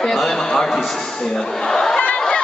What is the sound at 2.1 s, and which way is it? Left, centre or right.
Crowd, left.